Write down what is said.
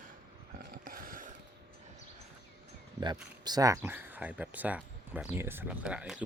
แบบซากนะขายแบบซากแบบนี้ลักษณะนี้คือ